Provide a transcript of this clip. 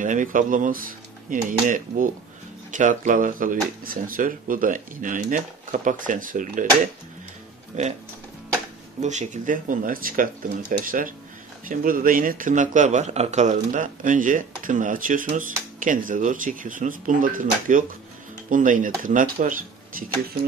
Gelen bir kablomuz. Yine bu kağıtla alakalı bir sensör. Bu da yine aynı kapak sensörleri ve bu şekilde bunları çıkarttım arkadaşlar. Şimdi burada da yine tırnaklar var arkalarında. Önce tırnağı açıyorsunuz. Kendinize doğru çekiyorsunuz. Bunda tırnak yok. Bunda yine tırnak var. Çekiyorsunuz.